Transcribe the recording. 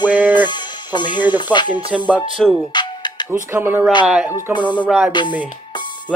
From here to fucking Timbuktu. Who's coming to ride? Who's coming on the ride with me?